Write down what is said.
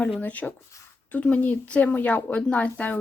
Малюночок. Тут мені це моя одна з.